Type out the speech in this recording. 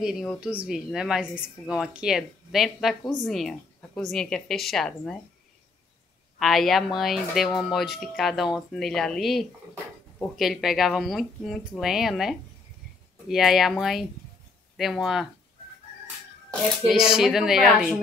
Viram em outros vídeos, né? Mas esse fogão aqui é dentro da cozinha. A cozinha que é fechada, né? Aí a mãe deu uma modificada ontem nele ali, porque ele pegava muito, muito lenha, né? E aí a mãe deu uma mexida nele ali.